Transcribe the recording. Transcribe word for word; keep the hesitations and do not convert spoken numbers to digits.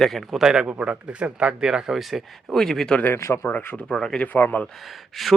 দেখেন কোথায় রাখবো প্রোডাক্ট, দেখছেন তাক দিয়ে রাখা হয়েছে। ওই যে ভিতরে দেখেন সব প্রোডাক্ট, শুধু প্রোডাক্ট। এই যে ফর্মাল।